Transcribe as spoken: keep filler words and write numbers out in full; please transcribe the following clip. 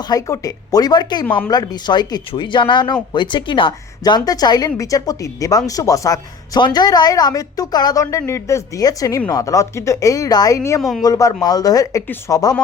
হাইকোর্টে। পরিবারকে এই মামলার বিষয়ে কিছুই জানানো হয়েছে কিনা জানতে চাইলেন বিচারপতি দেবাংশু বসাক। সঞ্জয় রায়ের আমৃত্যু কারাদণ্ডের নির্দেশ দিয়েছে নিম্ন আদালত, কিন্তু এই রায় নিয়ে মঙ্গলবার মালদহের একটি সভা।